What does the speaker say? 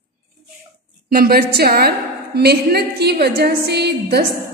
Number 4, मेहनत की वजह से दस्त।